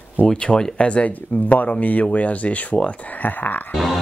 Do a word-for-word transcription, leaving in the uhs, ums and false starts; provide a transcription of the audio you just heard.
Úgyhogy ez egy baromi jó érzés volt.